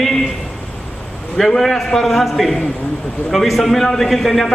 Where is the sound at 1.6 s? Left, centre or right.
Centre.